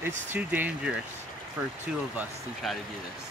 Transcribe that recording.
It's too dangerous for two of us to try to do this.